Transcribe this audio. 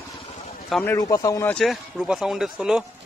সামনে রূপা সাউন্ড আছে, রূপা সাউন্ডের 16।